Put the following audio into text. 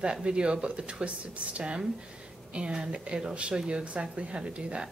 That video about the twisted stem, and it'll show you exactly how to do that.